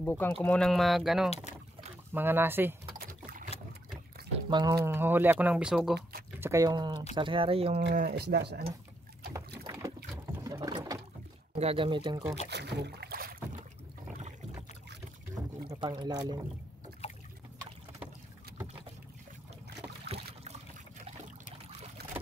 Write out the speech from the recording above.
Bukan ko munang mag ano, mga nasi. Manghuhuli ako ng bisugo. Tsaka yung sari-sari, yung isda sa ano, sa bato. Gagamitin ko ugog na pang ilalim.